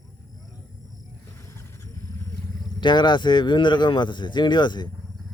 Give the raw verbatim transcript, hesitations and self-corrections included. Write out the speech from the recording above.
ট্যাংরা আছে, বিভিন্ন রকমের মাছ আছে, চিংড়িও আছে।